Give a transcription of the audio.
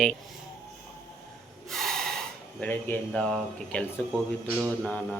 ಬೆಳಗ್ಗೆಯಿಂದ ಆಕೆ ಕೆಲ್ಸಕ್ಕೆ ಹೋಗಿದ್ದಳು. ನಾನು.